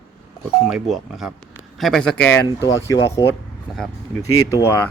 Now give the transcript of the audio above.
กดเครื่องหมายบวกนะครับ ให้ไปสแกนตัว QR code นะครับ อยู่ที่ตัว